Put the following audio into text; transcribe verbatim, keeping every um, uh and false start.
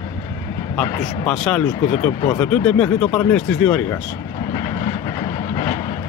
Από τους πασάλους που θα τοποθετούνται μέχρι το Παρνές της Διόρυγας.